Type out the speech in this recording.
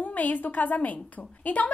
Um mês do casamento. Então,